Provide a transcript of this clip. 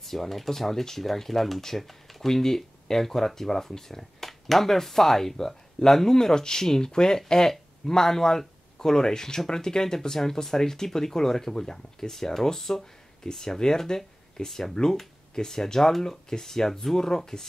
Possiamo decidere anche la luce, quindi è ancora attiva la funzione. Number 5, la numero 5 è manual coloration, cioè praticamente possiamo impostare il tipo di colore che vogliamo, che sia rosso, che sia verde, che sia blu, che sia giallo, che sia azzurro, che sia